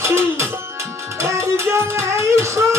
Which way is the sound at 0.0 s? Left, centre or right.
Right.